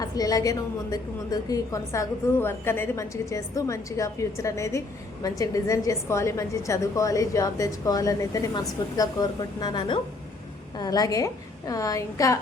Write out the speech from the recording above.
అసలు ఇలాగే నువ్వు ముందుకు ముందుకు కొనసాగుతూ వర్క్ అనేది మంచిగా చేస్తూ మంచిగా ఫ్యూచర్ అనేది మంచిగా డిజైన్ చేసుకోవాలి, మంచిగా చదువుకోవాలి, జాబ్ తెచ్చుకోవాలని అయితే నేను మనస్ఫూర్తిగా కోరుకుంటున్నాను. అలాగే ఇంకా.